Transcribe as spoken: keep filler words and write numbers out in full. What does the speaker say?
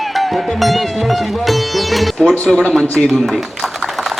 Thirty మీటర్స్లో silver. స్పోర్ట్స్లో కూడా మంచి ఇది ఉంది.